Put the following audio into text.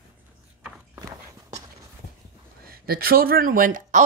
The children went out.